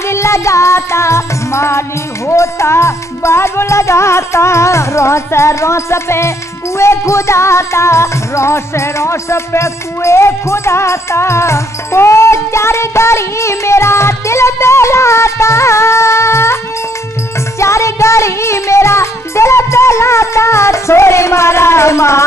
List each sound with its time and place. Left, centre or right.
0.0 s music: left
17.6 s music: left